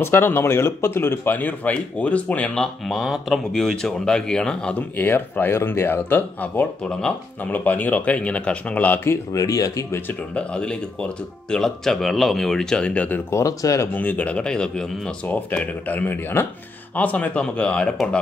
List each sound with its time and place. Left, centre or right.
0.0 s speech: left
9.4 s speech: left
10.3 s speech: centre
13.3 s speech: left
13.9 s speech: left
15.2 s speech: centre